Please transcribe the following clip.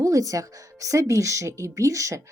Вулицях все більше і більше.